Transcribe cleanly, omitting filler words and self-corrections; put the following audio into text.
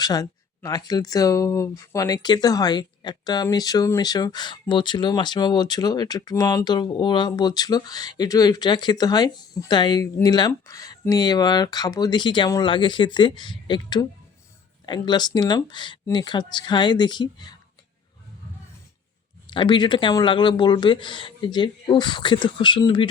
স্বাদ, না খেলে তো মানে খেতে হয়। একটা মেসো মেসো বলছিলো, মাসিমা বলছিলো, একটু একটু মহন্ত ওরা বলছিলো একটু এটা খেতে হয়, তাই নিলাম। নিয়ে এবার খাবো, দেখি কেমন লাগে খেতে। একটু এক গ্লাস নিলাম, নিয়ে খাই দেখি। আর ভিডিওটা কেমন লাগলো বলবে। এই যে উফ, খেতে খুব সুন্দর ভিডিও।